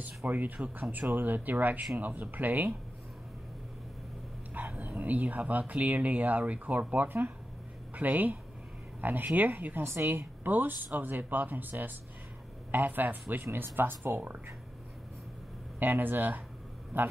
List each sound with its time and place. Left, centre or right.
0.0 s speech: right
4.7 s speech: right
7.1 s speech: right
9.8 s a woman's voice: right
10.1 s speech: right
12.7 s speech: right
15.8 s speech: right